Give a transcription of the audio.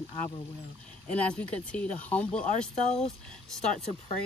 Our will. And as we continue to humble ourselves, start to pray.